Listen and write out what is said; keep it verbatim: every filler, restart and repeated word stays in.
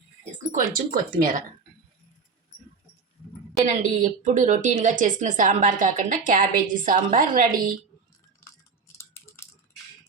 వేసుకుని కొంచెం కొత్తిమీర. అండి, ఎప్పుడు రొటీన్గా చేసుకునే సాంబార్ కాకుండా క్యాబేజీ సాంబార్ రెడీ.